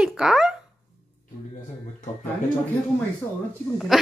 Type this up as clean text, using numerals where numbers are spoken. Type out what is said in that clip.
돌리면서 뭐 아니, 이렇게 하고만 있어. 얼른 찍으면 돼.